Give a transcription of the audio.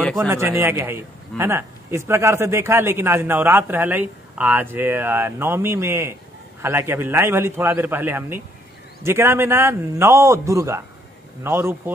उनको नचनिया के है ना। इस प्रकार से देखा। लेकिन आज नवरात्र हलै, आज नवमी में, हालांकि अभी लाइव हली थोड़ा देर पहले हमनी, जेकरा में ना नौ दुर्गा, नौ रूप हो।